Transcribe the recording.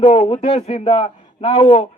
ಉದ್ದೇಶದಿಂದ ನಾವು.